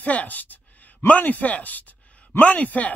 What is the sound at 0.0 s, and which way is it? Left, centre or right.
Speech, left.